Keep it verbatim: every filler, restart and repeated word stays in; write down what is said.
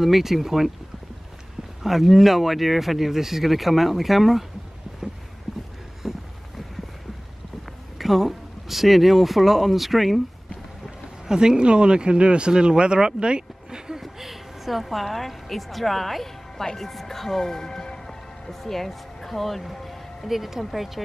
The meeting point. I have no idea if any of this is going to come out on the camera. Can't see an awful lot on the screen. I think Lorna can do us a little weather update. So far it's dry, but it's cold. You see, it's cold. I think the temperature